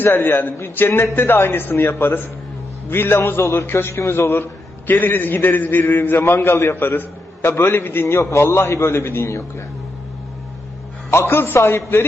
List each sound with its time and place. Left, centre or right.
0.0 s a man's voice: left
4.9 s a man's voice: left
8.0 s a man's voice: left
11.1 s a man's voice: left